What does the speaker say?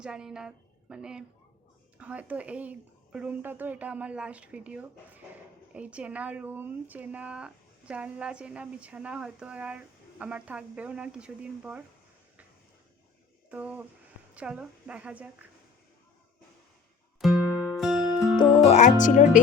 জানি না, মানে হয়তো এই রুমটা তো এটা আমার লাস্ট ভিডিও। এই চেনা রুম, চেনা জানলা, চেনা বিছানা হয়তো আর আমার থাকবেও না কিছুদিন পর। তো চলো দেখা যাক। তো আজ ছিল ডে।